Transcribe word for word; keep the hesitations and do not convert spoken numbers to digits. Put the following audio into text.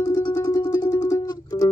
(no speech)